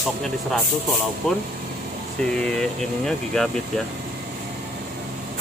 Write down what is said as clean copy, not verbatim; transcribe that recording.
Stoknya di 100 walaupun si ininya gigabit ya.